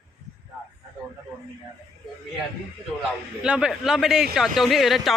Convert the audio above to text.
ได้ถ้าโดนก็โดนเมียเลย โดนเมียที่โดนเราเลย เราไม่ได้เจาะจงที่อื่นนะเจาะ